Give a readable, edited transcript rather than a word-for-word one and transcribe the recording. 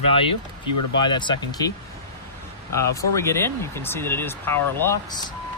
Value if you were to buy that second key. Before we get in, you can see that it is power locks.